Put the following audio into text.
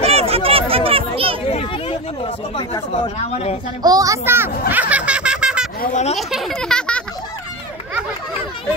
Atras, atras, atras. Oh, asa.